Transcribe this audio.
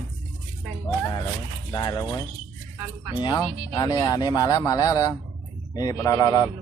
แบ่ง โอ้ได้แล้วเว้ยได้แล้วเว้ย เหนียวอันนี้มาแล้วมาแล้วแล้ว นี่เรา